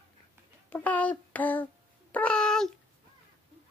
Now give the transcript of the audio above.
Bye-bye, Pooh. Bye-bye.